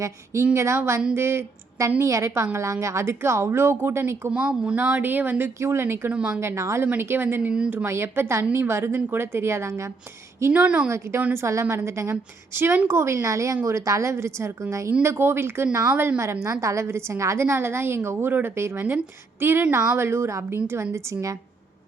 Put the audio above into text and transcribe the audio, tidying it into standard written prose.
இங்கே தான் வந்து தண்ணி இறைப்பாங்களாங்க. அதுக்கு அவ்வளோ கூட்டம் நிற்குமா, முன்னாடியே வந்து க்யூவில் நிற்கணுமாங்க. 4 மணிக்கே வந்து நின்றுமா, எப்போ தண்ணி வருதுன்னு கூட தெரியாதாங்க. இன்னொன்று உங்ககிட்ட ஒன்று சொல்ல மறந்துட்டேங்க. சிவன் கோவில்னாலே அங்கே ஒரு தலை விருட்சம் இருக்குங்க. இந்த கோவிலுக்கு நாவல் மரம் தான் தலை விருட்சங்க. அதனால தான் எங்கள் ஊரோட பேர் வந்து திருநாவலூர் அப்படின்ட்டு வந்துச்சுங்க.